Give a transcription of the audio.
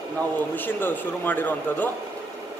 ನಾವು ಮಿಷಿನ್ದು ಶುರು ಮಾಡಿರುವಂಥದ್ದು.